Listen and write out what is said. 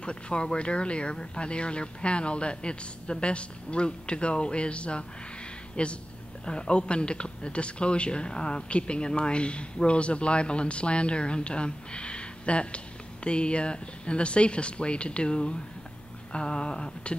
Put forward earlier by the earlier panel that it's the best route to go is open disclosure, keeping in mind rules of libel and slander, and that the safest way to do